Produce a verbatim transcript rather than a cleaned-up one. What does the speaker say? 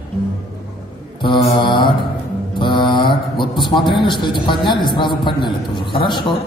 Так, так. Вот посмотрели, что эти подняли, сразу подняли тоже. Хорошо.